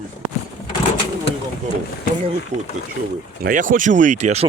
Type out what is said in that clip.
Щасливої вам дороги. Та не виходьте, що ви? А я хочу вийти, а що?